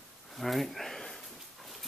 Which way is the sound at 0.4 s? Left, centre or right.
Centre.